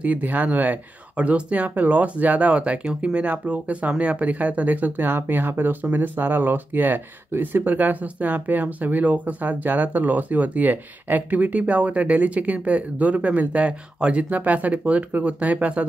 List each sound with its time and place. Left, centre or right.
0.0 s speech: right